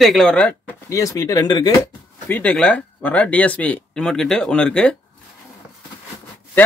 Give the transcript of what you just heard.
Tackle வர்ற DSP கிட்டு ரெண்டு இருக்குது. பி டேக்கில் வர்ற டிஎஸ்பி ரிமோட் கிட்டு ஒன்று இருக்குது.